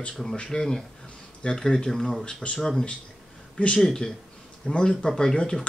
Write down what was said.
Мышления и открытием новых способностей, пишите, и, может, попадете в